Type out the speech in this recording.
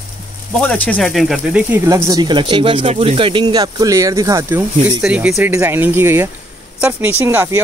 बहुत अच्छे से अटेंड करते हैं। देखिए एक लग्जरी कलेक्शन एक बार इसका पूरी कटिंग आपको लेयर दिखाती हूँ किस तरीके से डिजाइनिंग की गई है। सर फिनिशिंग काफी है।